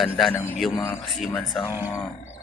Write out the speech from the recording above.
Ganda ng view, mga kasiman, sa.